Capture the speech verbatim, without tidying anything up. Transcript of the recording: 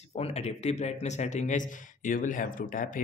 On adaptive brightness setting guys, you will have to tap here.